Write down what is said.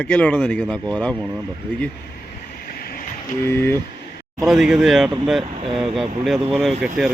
ാണെന്ന് എനിക്ക് ആ കോലാൻ പോണത് കണ്ടോ. എനിക്ക് ഈ അപ്പുറം നിൽക്കുന്നത് ചേട്ടന്റെ പുള്ളി അതുപോലെ കെട്ടി.